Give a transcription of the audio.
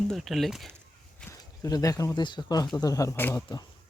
সুন্দর একটা লেক, এটা দেখার মতো স্পেস করা হতো তাহলে আর ভালো হতো।